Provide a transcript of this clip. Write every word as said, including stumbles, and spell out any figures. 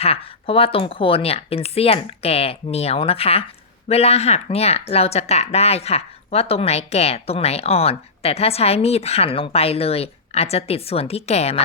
ค่ะ เพราะว่าตรงโคนเนี่ยเป็นเสี้ยนแก่เหนียวนะคะ เวลาหักเนี่ยเราจะกะได้ค่ะ ว่าตรงไหนแก่ตรงไหนอ่อน แต่ถ้าใช้มีดหั่นลงไปเลย อาจจะติดส่วนที่แก่มา